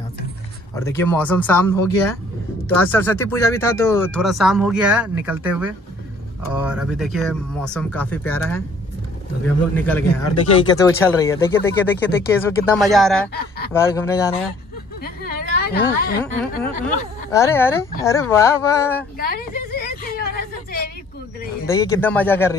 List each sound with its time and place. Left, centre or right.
0.7 s speech: centre
9.8 s speech: centre
15.0 s a sound: left
16.2 s speech: centre
19.1 s a sound: left
21.6 s speech: centre